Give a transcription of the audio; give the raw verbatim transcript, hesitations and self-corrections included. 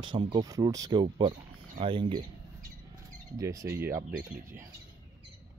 हमको फ्रूट्स के ऊपर आएंगे, जैसे ये आप देख लीजिए।